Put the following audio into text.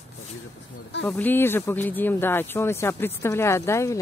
Поближе посмотрим. Поближе поглядим, да, что он из себя представляет, да, Эвелина?